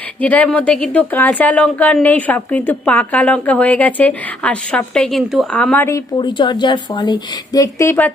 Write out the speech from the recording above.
যেটার মধ্যে কিন্তু কাঁচা লঙ্কা নেই, সব কিন্তু পাকা লঙ্কা হয়ে গেছে। আর সবটাই কিন্তু আমারই পরিচর্যার ফলে। দেখতেই পাচ্ছ।